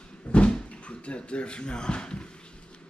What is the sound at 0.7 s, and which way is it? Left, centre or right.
Speech, left.